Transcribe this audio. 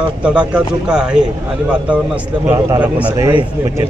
तडाखा जो काय आहे आणि वातावरण असल्यामुळे लोकांनी सकाळीच निर्णय.